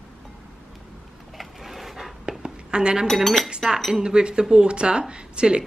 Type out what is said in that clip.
And then I'm going to mix that in with the water till it